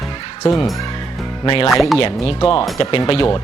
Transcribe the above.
ซึ่ง ในรายละเอียดนี้ก็จะเป็นประโยชน์